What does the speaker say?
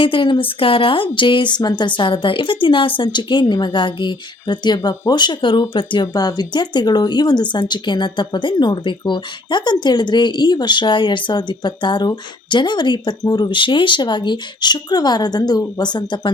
ಸ್ನೇಹಿತರೆ ನಮಸ್ಕಾರ. ಜೆಎಸ್ ಮಂತ್ರಸಾರದ ಇವತ್ತಿನ ಸಂಚಿಕೆ ನಿಮಗಾಗಿ. ಪ್ರತಿಯೊಬ್ಬ ಪೋಷಕರು, ಪ್ರತಿಯೊಬ್ಬ ವಿದ್ಯಾರ್ಥಿಗಳು ಈ ಒಂದು ಸಂಚಿಕೆಯನ್ನು ತಪ್ಪದೆ ನೋಡಬೇಕು. ಯಾಕಂತ ಹೇಳಿದ್ರೆ ಈ ವರ್ಷ 2026 ಜನವರಿ 23 ವಿಶೇಷವಾಗಿ ಶುಕ್ರವಾರದಂದು ವಸಂತ.